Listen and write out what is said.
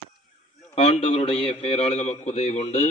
ஆண்டவருடைய பெயரால் நமக்கு உதவி உண்டு.